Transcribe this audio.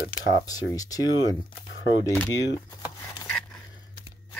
Topps Series 2 and Pro Debut.